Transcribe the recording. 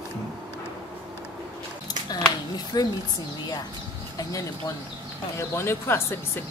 Ae, mefrɛ meeting wei a, ɛnyɛ ne bɔne. Ɛyɛ bɔne koraa sɛbisɛbi.